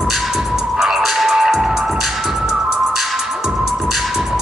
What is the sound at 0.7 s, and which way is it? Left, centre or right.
Music, centre.